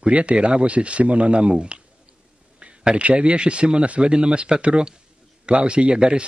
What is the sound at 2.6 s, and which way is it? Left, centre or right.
A man's voice, right.